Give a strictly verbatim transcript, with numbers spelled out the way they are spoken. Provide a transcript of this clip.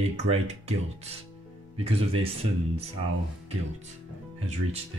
Great guilt. Because of their sins, our guilt has reached them.